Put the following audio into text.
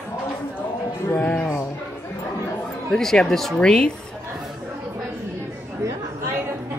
Wow. Look at you have this wreath. Yeah.